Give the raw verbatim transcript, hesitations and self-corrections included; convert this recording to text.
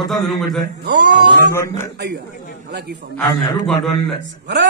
Ta ninnu ko tɛ. A ganna dɔɔni dɛ. Ayiwa, Ala k'i faamu. Ami, a bɛ gan dɔɔni dɛ.